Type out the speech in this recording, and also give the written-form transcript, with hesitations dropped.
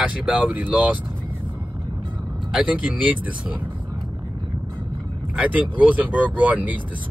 Ashley Balbirnie lost. I think he needs this one. I think Rosenberg Raw needs this